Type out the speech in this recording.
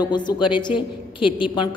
લોકો શું કરે છે? ખેતી પણ.